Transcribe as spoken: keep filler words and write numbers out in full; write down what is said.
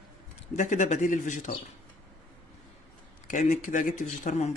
ده كده بديل الفيجيتار، كأنك كده جبت فيجيتار من.